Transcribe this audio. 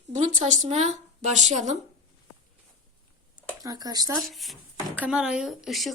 Bunu çalıştırmaya başlayalım. Arkadaşlar, kamerayı ışık.